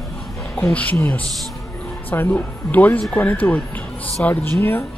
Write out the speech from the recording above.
Conchinhas. Saindo 2,48. Sardinha.